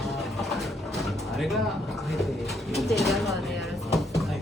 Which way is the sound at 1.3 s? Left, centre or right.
Centre.